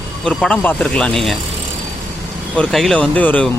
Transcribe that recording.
ஒரு படம் பார்த்துருக்கலாம் நீங்கள். ஒரு கையில் வந்து ஒரு